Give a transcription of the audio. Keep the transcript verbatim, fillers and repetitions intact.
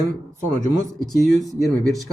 Sonucumuz iki yüz yirmi bir çıkar.